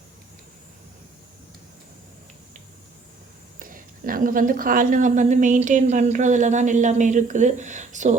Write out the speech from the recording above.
நாங்கள் வந்து கால் நகம் வந்து மெயின்டைன் பண்ணுறதுல தான் எல்லாமே இருக்குது. ஸோ.